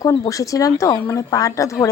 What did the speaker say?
এখন বসেছিলাম তো, মানে পাটা ধরে।